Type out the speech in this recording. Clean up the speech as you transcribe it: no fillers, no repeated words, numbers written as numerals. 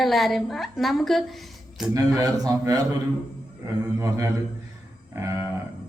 ആരും നമുക്ക് പിന്നെ വേറൊരു എന്ന് പറഞ്ഞാൽ.